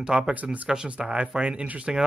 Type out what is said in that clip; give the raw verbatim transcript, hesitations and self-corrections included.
Topics and discussions that I find interesting enough.